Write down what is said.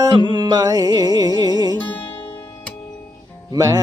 มใหม่ แม้